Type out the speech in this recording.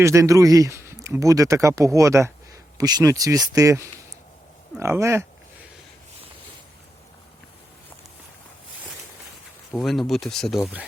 Тиждень другий буде така погода, почнуть цвісти. Але повинно бути все добре.